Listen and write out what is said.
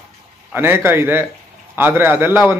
ಅನೇಕ ಇದೆ. ಆದರೆ ಅದೆಲ್ಲ ಒಂದು.